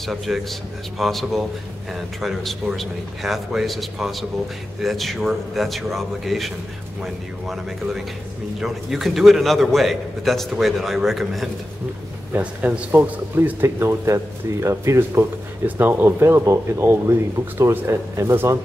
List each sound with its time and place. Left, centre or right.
0.0 s a man's voice: centre
12.3 s speech: centre; by 15.2 s right
15.6 s speech: right